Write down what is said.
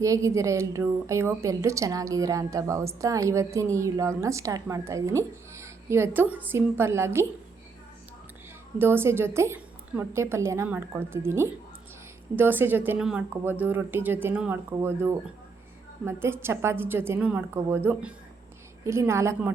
ಹೇಗಿದ್ದೀರಾ ಎಲ್ಲರೂ? I hope ಎಲ್ಲರೂ ಚೆನ್ನಾಗಿದ್ದೀರಾ ಅಂತ ಭಾವಿಸ್ತಾ ಇವತ್ತಿನ ಈ ವ್ಲಾಗ್ನ ಸ್ಟಾರ್ಟ್ ಮಾಡ್ತಾಯಿದ್ದೀನಿ. ಇವತ್ತು ಸಿಂಪಲ್ಲಾಗಿ ದೋಸೆ ಜೊತೆ ಮೊಟ್ಟೆ ಪಲ್ಯನ ಮಾಡ್ಕೊಳ್ತಿದ್ದೀನಿ. ದೋಸೆ ಜೊತೆನೂ ಮಾಡ್ಕೋಬೋದು, ರೊಟ್ಟಿ ಜೊತೆನೂ ಮಾಡ್ಕೋಬೋದು, ಮತ್ತು ಚಪಾತಿ ಜೊತೆನೂ ಮಾಡ್ಕೋಬೋದು. ಇಲ್ಲಿ 4 ಮೊಟ್ಟೆ.